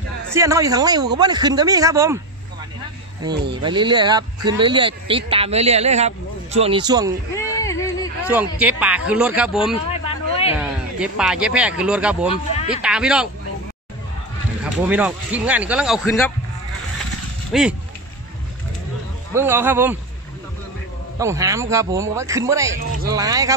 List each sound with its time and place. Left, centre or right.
0.3 s speech: centre
3.6 s speech: centre
7.3 s a sound: centre
8.3 s speech: centre
9.8 s a sound: centre
10.5 s speech: centre
14.6 s speech: centre
17.5 s speech: centre
19.3 s speech: centre
21.2 s speech: centre